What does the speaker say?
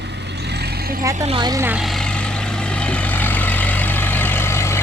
มีแพะตัวน้อยด้วยนะ